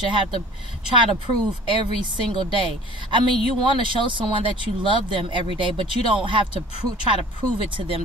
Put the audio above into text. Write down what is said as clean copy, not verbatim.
Should have to try to prove every single day. I mean, you want to show someone that you love them every day, but you don't have to try to prove it to them.